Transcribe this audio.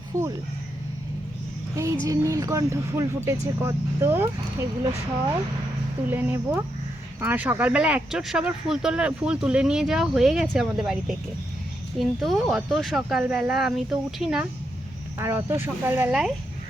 ফুল, এই যে নীলকণ্ঠ ফুল ফুটেছে কত, এগুলো সব তুলে নেব। আর সকালবেলা একচোট সবার ফুল তুলে নিয়ে যাওয়া হয়ে গেছে আমাদের বাড়ি থেকে, কিন্তু অত সকালবেলা আমি তো উঠি না, আর অত সকালবেলায়।